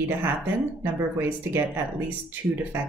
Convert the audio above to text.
To happen, number of ways to get at least two defective.